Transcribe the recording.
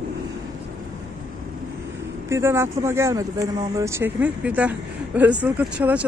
Birden aklıma gelmedi benim onları çekmek. Birden böyle zılgıt çala çala.